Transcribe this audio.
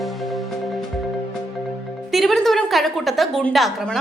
Thiruvananthapuram കഴക്കൂട്ടത്ത് ഗുണ്ടാക്രമണം.